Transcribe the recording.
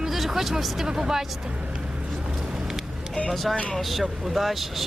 Ми дуже хочемо всі тебе побачити. Бажаємо, щоб удачі.